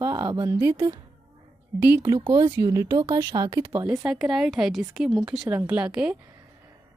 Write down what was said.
आबंधित D glucose यूनिटों का शाखित polysaccharide है जिसकी मुख्य श्रृंखला के।